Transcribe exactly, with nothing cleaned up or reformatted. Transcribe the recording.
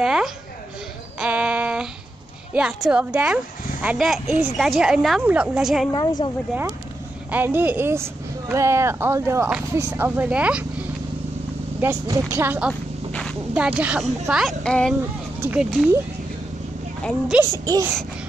There. And yeah, two of them. And that is Darjah enam, Blok Darjah enam is over there. And this is where all the office over there. That's the class of Darjah empat and tiga D. And this is.